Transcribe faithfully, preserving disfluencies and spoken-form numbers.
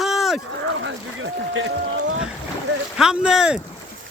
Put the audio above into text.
সামনে।